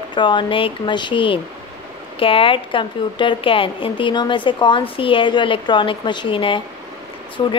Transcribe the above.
Electronic machine. Cat, computer, can, इन तीनों में से कौन सी है जो इलेक्ट्रॉनिक मशीन है? स्टूडेंट।